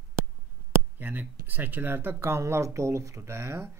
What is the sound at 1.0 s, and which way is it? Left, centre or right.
Speech, right.